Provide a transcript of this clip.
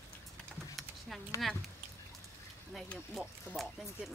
ឆ្ងាញ់ណាស់នេះយើងបកសបកនេះទៀត។